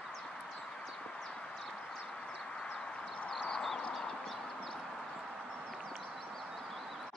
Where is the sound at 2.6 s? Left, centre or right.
Centre.